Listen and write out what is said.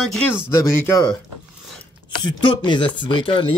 Un crisse de breaker. Sur toutes mes esti breakers.